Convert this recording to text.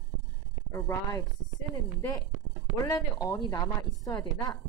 arrives 쓰는데 원래는 on이 남아 있어야 되나?